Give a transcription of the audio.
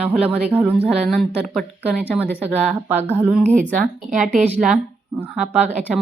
होलामध्ये घालून झाल्यानंतर पटकन याच्यामध्ये सगळा हा पाक घालून घ्यायचा. या टेजला हा पाक याच्या.